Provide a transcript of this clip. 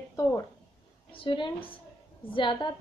तोड़। स्टूडेंट्स, ज़्यादा।